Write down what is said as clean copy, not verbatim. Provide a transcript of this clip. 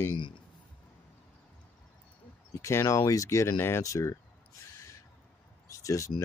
You can't always get an answer. It's just